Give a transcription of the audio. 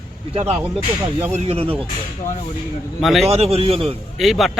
এটা না করলে তো সারিয়া পড়ি গেল না কত। মানে কতখানি পড়ি গেল। এই বাটটা।